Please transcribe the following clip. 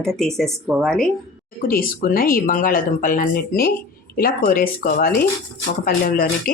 తీసేసుకోవాలి. ఎక్కువ తీసుకున్న ఈ బంగాళాదుంపలన్నింటినీ ఇలా కోరేసుకోవాలి ఒక పళ్ళెంలోనికి.